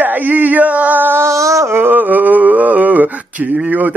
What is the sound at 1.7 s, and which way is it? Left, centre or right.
Speech, right.